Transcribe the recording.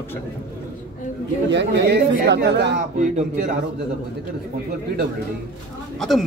शकता. तुमचेर आरोप जाता पळय, तेका रिस्पॉन्सिबल PWD. आतां.